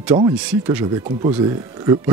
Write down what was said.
Temps ici que j'avais composé.